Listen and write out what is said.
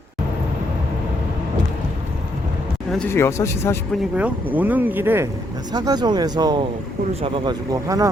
현재 6시 40분이고요. 오는 길에 사가정에서 콜을 잡아가지고 하나.